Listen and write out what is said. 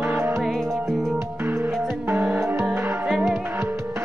Waiting. It's another day.